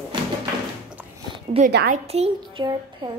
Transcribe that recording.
Good, I think you're